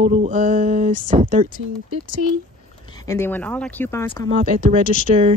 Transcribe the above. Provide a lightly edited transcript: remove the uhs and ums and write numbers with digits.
Total us $13.15. And then when all our coupons come off at the register,